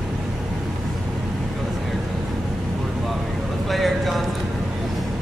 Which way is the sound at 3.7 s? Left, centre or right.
Centre.